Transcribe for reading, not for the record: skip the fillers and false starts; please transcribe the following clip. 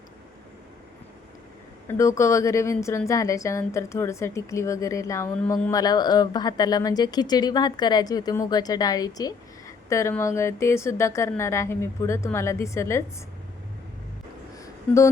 डोकं वगैरे विंचरून झाल्याच्यानंतर थोडंसं टिकली वगैरे लावून मग मला भाताला म्हणजे खिचडी भात करायची होती मुगाच्या डाळीची, तर मग ते सुद्धा करणार आहे मी पुढं, तुम्हाला दिसेलच. दोन.